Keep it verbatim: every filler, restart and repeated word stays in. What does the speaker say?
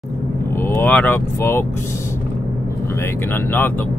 What up, folks? Making another.